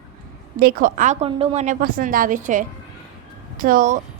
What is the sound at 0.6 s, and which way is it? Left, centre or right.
A woman's voice, right.